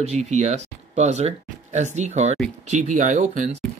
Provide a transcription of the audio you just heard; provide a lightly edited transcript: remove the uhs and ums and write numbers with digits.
GPS, buzzer, SD card, GPIO pins.